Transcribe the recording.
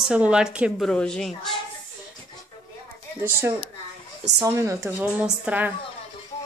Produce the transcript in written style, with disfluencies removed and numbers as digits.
Celular quebrou, gente. Deixa eu... Só um minuto, eu vou mostrar.